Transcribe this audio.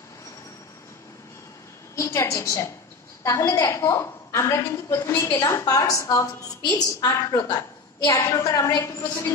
Interjection. তাহলে দেখো, আমরা কিন্তু প্রথমেই পেলাম parts of speech 8 প্রকার। এই 8 প্রকার আমরা একটু প্রথমে